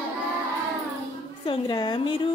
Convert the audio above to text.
ସଂଗ୍ରାମୀରୁ।